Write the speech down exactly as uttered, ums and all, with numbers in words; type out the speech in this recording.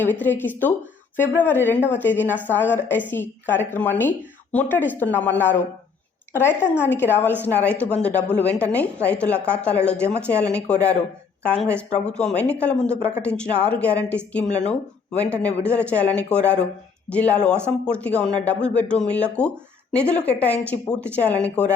వ్యతిరేకిస్తూ ఫిబ్రవరి రెండవ తేదీన సాగర్ ఎస్సీ కార్యక్రమాన్ని ముట్టడిస్తున్నామన్నారు. రైతాంగానికి రావాల్సిన రైతు బంధు డబ్బులు వెంటనే రైతుల ఖాతాలలో జమ చేయాలని కోరారు. కాంగ్రెస్ ప్రభుత్వం ఎన్నికల ముందు ప్రకటించిన ఆరు గ్యారంటీ స్కీమ్లను వెంటనే విడుదల చేయాలని కోరారు. జిల్లాలో అసంపూర్తిగా ఉన్న డబుల్ బెడ్రూమ్ ఇళ్లకు నిధులు కేటాయించి పూర్తి చేయాలని కోరారు.